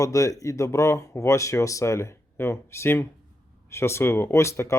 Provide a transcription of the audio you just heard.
І добра у вашій оселі. Всім щасливо. Ось така.